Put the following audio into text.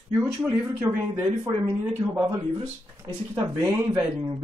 E o último livro que eu ganhei dele foi A Menina que Roubava Livros. Esse aqui tá bem velhinho.